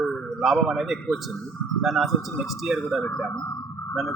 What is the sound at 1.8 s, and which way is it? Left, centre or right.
A man's voice, centre.